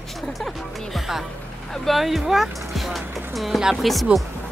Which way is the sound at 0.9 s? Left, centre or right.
Centre.